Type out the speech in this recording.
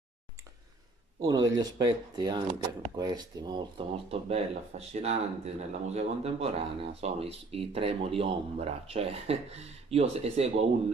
Uno degli aspetti, anche questi molto molto belli, affascinanti nella musica contemporanea, sono i tremoli ombra, cioè io eseguo un